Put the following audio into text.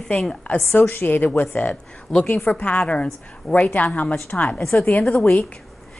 Associated with it, looking for patterns, write down how much time. And so at the end of the week,